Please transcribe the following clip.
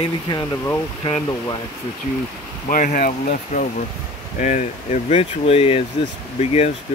Any kind of old candle wax that you might have left over, and eventually as this begins to